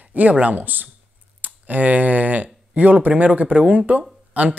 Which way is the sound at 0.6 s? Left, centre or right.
Right.